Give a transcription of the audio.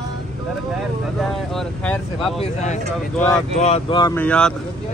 खैर से जाए और खैर से वापस आए। दुआ दुआ दुआ में याद।